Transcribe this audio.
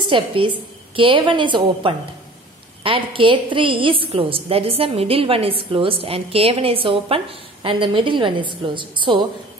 Step is K1 is opened and K3 is closed. That is, the middle one is closed and K1 is open and the middle one is closed. So